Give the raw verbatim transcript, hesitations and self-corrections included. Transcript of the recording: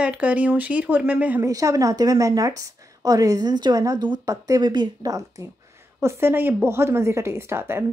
Add कर रही हूँ। शीर खुरमे में हमेशा बनाते हुए मैं नट्स और रेज़िन्स जो है ना दूध पकते हुए भी डालती हूँ, उससे ना ये बहुत मज़े का टेस्ट आता है।